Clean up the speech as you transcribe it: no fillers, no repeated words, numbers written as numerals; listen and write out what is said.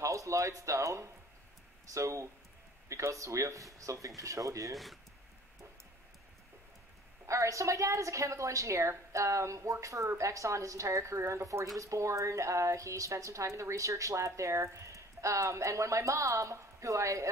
House lights down, so because we have something to show here. All right, so my dad is a chemical engineer, worked for Exxon his entire career, and before he was born, he spent some time in the research lab there. And when my mom, who I